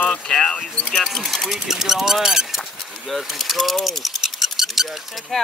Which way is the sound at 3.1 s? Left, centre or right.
Centre.